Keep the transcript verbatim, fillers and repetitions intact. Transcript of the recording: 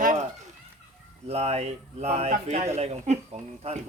ราะว่า ไลน์ไลน์ฟีดอะไรของของท่าน